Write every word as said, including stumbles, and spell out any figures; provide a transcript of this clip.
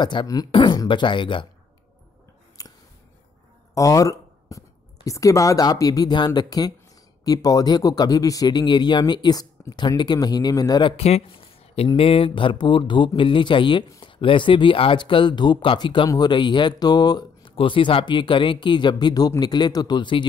बचाएगा। और इसके बाद आप ये भी ध्यान रखें कि पौधे को कभी भी शेडिंग एरिया में इस ठंड के महीने में न रखें, इनमें भरपूर धूप मिलनी चाहिए। वैसे भी आजकल धूप काफ़ी कम हो रही है, तो कोशिश आप ये करें कि जब भी धूप निकले तो तुलसी जी।